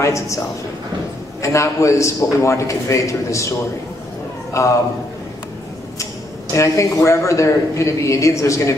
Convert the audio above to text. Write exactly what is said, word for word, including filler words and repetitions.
Itself. And that was what we wanted to convey through this story. Um, and I think wherever there are going to be Indians, there's going to